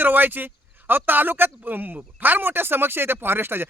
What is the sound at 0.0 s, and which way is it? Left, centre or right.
Speech, right.